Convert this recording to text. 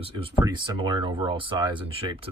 It was pretty similar in overall size and shape to